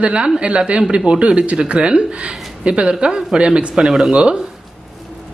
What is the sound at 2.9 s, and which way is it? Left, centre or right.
Speech, right.